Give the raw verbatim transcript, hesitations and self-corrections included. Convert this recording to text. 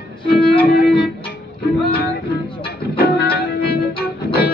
(no speech)